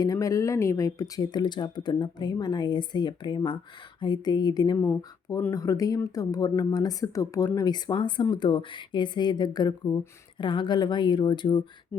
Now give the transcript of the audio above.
దినమెల్లా నీ వైపు చేతులు చాపుతున్న ప్రేమ నా యేసయ్య ప్రేమ. అయితే ఈ దినము పూర్ణ హృదయంతో, పూర్ణ మనస్సుతో, పూర్ణ విశ్వాసముతో యేసయ్య దగ్గరకు రాగలవా ఈరోజు?